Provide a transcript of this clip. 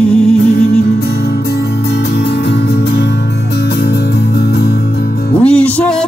Oui, je